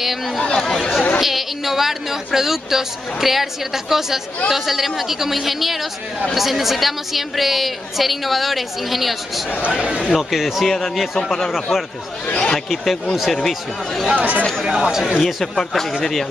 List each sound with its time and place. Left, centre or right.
0.0 s a woman's voice: centre
0.4 s speech: centre
1.2 s a woman's voice: centre
9.7 s speech: centre
10.1 s a woman's voice: centre
11.7 s speech: centre
12.3 s speech: left
12.5 s a woman's voice: centre
14.1 s speech: right
14.7 s speech: centre
15.1 s a woman's voice: centre